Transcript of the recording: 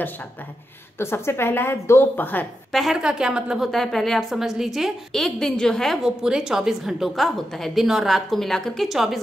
दर्शाता है। तो सबसे पहला है दोपहर। पहर का क्या मतलब होता है पहले आप समझ लीजिए। एक दिन जो है वो पूरे 24 घंटों का होता है, दिन और रात को मिलाकर के 24